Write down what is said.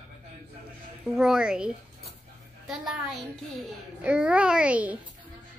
Rory. The Lion King. Rory.